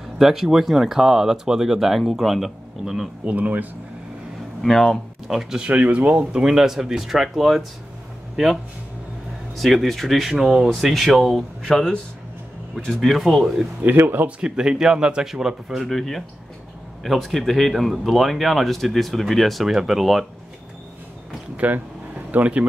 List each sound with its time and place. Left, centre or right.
0.2 s speech: centre
3.3 s speech: right
4.6 s speech: centre
5.6 s speech: right
6.4 s speech: centre
9.6 s speech: centre
13.8 s speech: right
14.4 s speech: centre
21.5 s air conditioning: right